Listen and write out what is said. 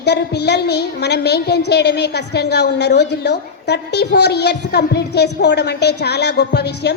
ఇద్దరు పిల్లల్ని మనం మెయింటైన్ చేయడమే కష్టంగా ఉన్న రోజుల్లో 34 ఇయర్స్ కంప్లీట్ చేసుకోవడం అంటే చాలా గొప్ప విషయం.